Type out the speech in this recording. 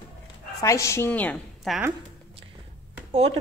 Faixinha, tá? Outro.